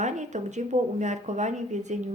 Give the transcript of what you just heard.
To gdzie było umiarkowanie w jedzeniu?